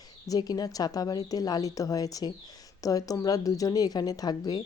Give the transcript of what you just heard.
যে কিনা ছাতাবাড়িতে লালিত হয়েছে। তো তোমরা দুজনেই এখানে থাকবে।